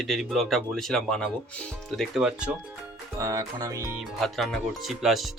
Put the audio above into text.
Daily ব্লগটা বলেছিলাম বানাবো, তো দেখতে পাচ্ছ এখন আমি ভাত রান্না করছি, প্লাস।